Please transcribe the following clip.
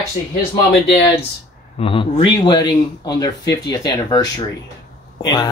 Actually, his mom and dad's re-wedding on their 50th anniversary. And